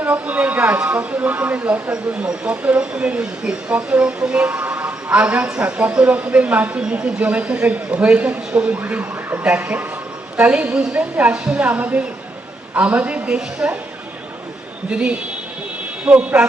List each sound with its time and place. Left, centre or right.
0.0 s speech: right
14.8 s speech: centre